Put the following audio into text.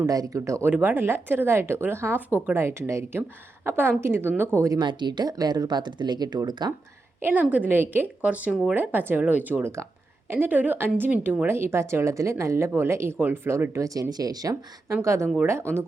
ഉണ്ടായിരിക്കും കേട്ടോ. ഒരുപാടല്ല, ചെറുതായിട്ട് ഒരു ഹാഫ് കുക്കഡ് ആയിട്ടുണ്ടായിരിക്കും. അപ്പോൾ നമുക്കിനി ഇതൊന്ന് കോരി മാറ്റിയിട്ട് വേറൊരു പാത്രത്തിലേക്ക് ഇട്ട് കൊടുക്കാം. ഇനി നമുക്കിതിലേക്ക് കുറച്ചും കൂടെ പച്ചവെള്ളം ഒഴിച്ചു കൊടുക്കാം. എന്നിട്ടൊരു 5 മിനിറ്റും കൂടെ ഈ പച്ചവെള്ളത്തിൽ നല്ലപോലെ ഈ കോളിഫ്ലവർ ഇട്ട് വെച്ചതിന് ശേഷം നമുക്കതും കൂടെ ഒന്ന്